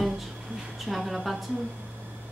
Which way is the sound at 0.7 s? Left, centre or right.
Centre.